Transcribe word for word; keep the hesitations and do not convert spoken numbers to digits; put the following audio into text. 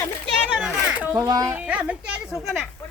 มันแก่แล้วนะ เพราะว่า มันแก่ที่สุดแล้วน่ะ